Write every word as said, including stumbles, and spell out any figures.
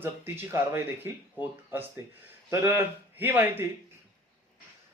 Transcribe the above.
जप्तीची कारवाई देखील होत असते. तर ही माहिती.